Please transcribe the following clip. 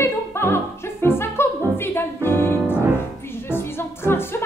Donc pas, je fais ça comme on vide un litre. Puis je suis en train ce